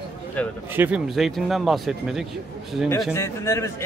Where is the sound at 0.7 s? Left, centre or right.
Centre.